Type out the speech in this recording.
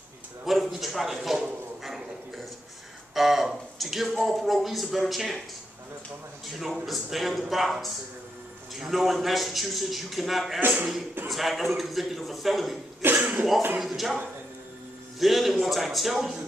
What if we try to help them? I don't know. To give all parolees a better chance. Do you know, let's ban the box. Do you know in Massachusetts you cannot ask me, was I ever convicted of a felony until you offer me the job? Then, and once I tell you